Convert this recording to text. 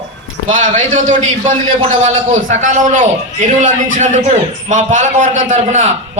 రైతులతోటి ఇబ్బంది లేకుండా వాళ్లకు సకాలంలో ఎరువులు అందించినందుకు మా పాలకవర్గం తరఫున.